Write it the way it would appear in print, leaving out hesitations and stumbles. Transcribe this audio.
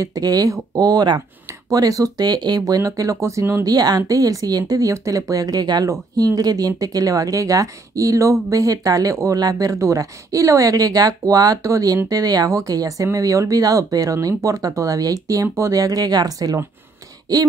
3 horas. Por eso usted es bueno que lo cocine un día antes y el siguiente día usted le puede agregar los ingredientes que le va a agregar y los vegetales o las verduras. Y le voy a agregar 4 dientes de ajo que ya se me había olvidado, pero no importa, todavía hay tiempo de agregárselo. Y